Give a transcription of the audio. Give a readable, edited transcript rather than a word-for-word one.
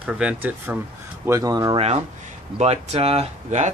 Prevent it from wiggling around. But that.